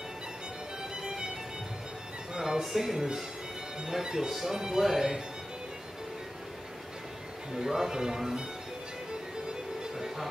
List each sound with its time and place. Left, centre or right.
1.0 s music: right
2.3 s music: right
2.6 s speech: centre; by 4.3 s right
4.3 s speech: centre
7.5 s speech: right